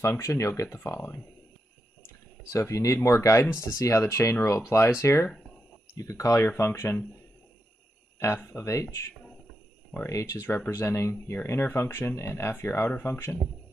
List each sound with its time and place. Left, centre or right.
0.2 s speech: left
2.5 s speech: left
5.9 s speech: left
6.3 s speech: left
8.5 s speech: left
10.0 s speech: left
10.5 s speech: left